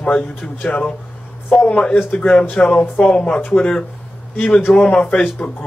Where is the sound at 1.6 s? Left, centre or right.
Left.